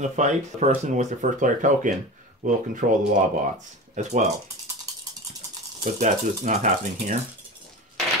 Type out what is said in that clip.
The fight, the person with the first player token will control the Lawbots as well. But that is not happening here.